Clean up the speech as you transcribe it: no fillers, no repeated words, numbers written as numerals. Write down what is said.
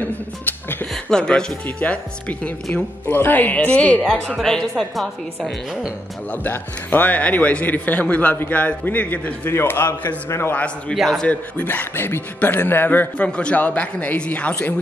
Love you. Brush your teeth yet? Speaking of you. I did, actually, but I just had coffee, so. I love that. All right, anyways, Yeti fam, we love you guys. We need to get this video up because it's been a while since we posted. We back, baby. Better than ever. From Coachella, back in the AZ house, and we